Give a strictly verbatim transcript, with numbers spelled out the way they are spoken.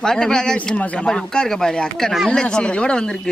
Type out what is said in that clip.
வருத்தப்படாத கபாலி, உட்காரு கபாலி. அக்கா நல்ல செய்தியோட வந்திருக்கு.